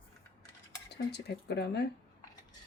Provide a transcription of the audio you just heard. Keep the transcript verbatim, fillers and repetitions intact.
참치 백 그램을.